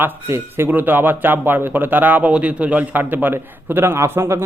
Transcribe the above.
আসছে, সেগুলোতে আবার চাপ বাড়বে, ফলে তারা আবার অতিরিক্ত জল ছাড়তে পারে। সুতরাং আশঙ্কা।